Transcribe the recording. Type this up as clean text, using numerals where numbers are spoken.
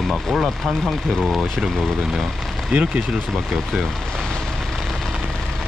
막 올라탄 상태로 실은 거거든요. 이렇게 실을 수밖에 없어요.